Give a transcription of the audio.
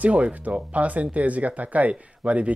地方行くとパーセンテージが高い割引。